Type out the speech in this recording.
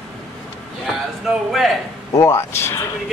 Yeah, there's no way. Watch.